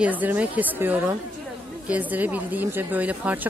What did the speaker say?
Gezdirmek istiyorum. Gezdirebildiğimce böyle parça.